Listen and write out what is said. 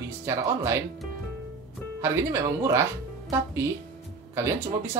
Secara online, harganya memang murah, tapi kalian cuma bisa